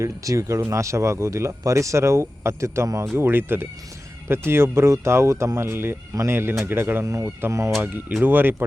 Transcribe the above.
ಜೀವಿಗಳು ನಾಶವಾಗುವುದಿಲ್ಲ, ಪರಿಸರವು ಅತ್ಯುತ್ತಮವಾಗಿ ಉಳಿತದೆ. ಪ್ರತಿಯೊಬ್ಬರು ತಾವು ತಮ್ಮಲ್ಲಿ ಮನೆಯಲ್ಲಿನ ಗಿಡಗಳನ್ನು ಉತ್ತಮವಾಗಿ ಇಳುವರಿ.